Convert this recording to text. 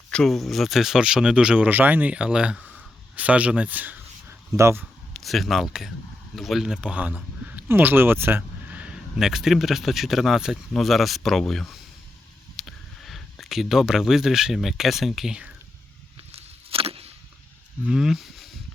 Чув за цей сорт, що не дуже урожайний, але саджанець дав сигналки. Доволі непогано. Ну, можливо, це не Extreme 314, але зараз спробую. Такий добре визрівший, м'якесенький.